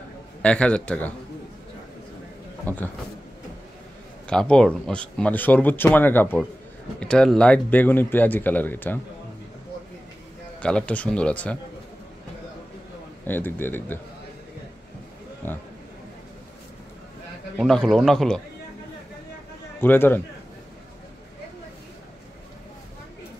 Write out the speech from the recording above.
1000 টাকা। ওকে, কাপড় মানে সর্বোচ্চ মানের কাপড়। এটা লাইট বেগুনি পেঁয়াজি কালার, এটা কালারটা সুন্দর আছে। এদিক দিয়ে, এদিক দিয়ে, হ্যাঁ, ওনা খোলো, ওনা খোলো, ঘুরে ধরেন।